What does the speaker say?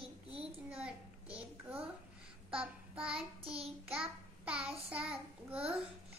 की रोटी को, पापा जी का पैसा को।